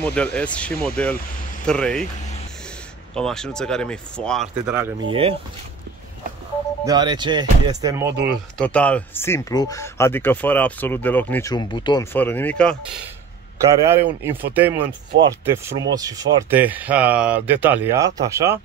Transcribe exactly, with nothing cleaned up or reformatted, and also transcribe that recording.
Model S și Model trei. O mașinuță care mi-e foarte dragă mie, deoarece este în modul total simplu, adică fără absolut deloc niciun buton, fără nimica, care are un infotainment foarte frumos și foarte uh, detaliat, așa.